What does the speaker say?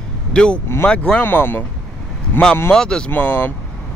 Dude, my grandmama, my mother's mom,